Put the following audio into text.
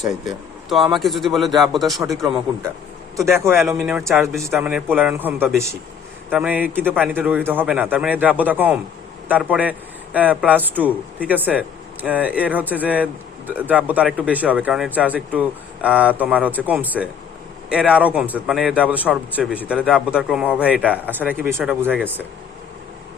চাইতে। তো আমাকে যদি বলে দ্রাব্যতার সঠিক ক্রম কোনটা, তো দেখো অ্যালুমিনিয়ামের চার্জ বেশি, তার মানে পোলারায়ন ক্ষমতা বেশি, তার মানে কিন্তু পানিতে দ্রবীভূত হবে না, তার মানে দ্রাব্যতা কম। তারপরে +2, ঠিক আছে, এর হচ্ছে যে দ্রাব্যতা একটু বেশি হবে, কারণ এর চার্জ একটু তোমার হচ্ছে কমছে, এর আরো কমছে, মানে এর দ্রাব্যতা সবচেয়ে বেশি, তাহলে দ্রাব্যতার ক্রম হবে এটা। আশা রাখি বিষয়টা বোঝা গেছে।